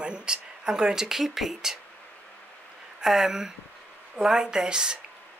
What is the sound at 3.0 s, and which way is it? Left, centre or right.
Speech, centre.